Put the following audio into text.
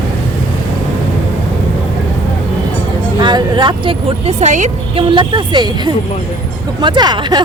আর রাত্রে ঘুরতে সাইদ কেমন লাগতেছে? খুব মজা।